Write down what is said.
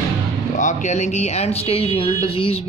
तो आप कह लेंगे ये and stage renal disease.